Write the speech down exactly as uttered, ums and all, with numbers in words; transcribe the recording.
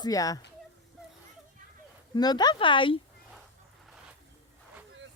Ja. No dawaj.